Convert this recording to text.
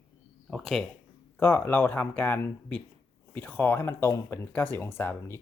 โอเค ก็เราทำการบิดคอให้มันตรงเป็น 90 องศาแบบนี้